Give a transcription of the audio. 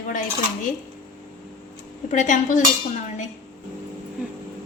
కూడా అయిపోయింది. ఇప్పుడైతే వెనపూస తీసుకుందామండి.